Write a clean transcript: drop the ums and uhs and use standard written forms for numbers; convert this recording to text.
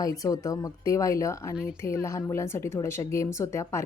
व्हायचं होतं, मग ते वाहिलं. आणि इथे लहान मुलांसाठी थोड्याशा गेम्स होत्या.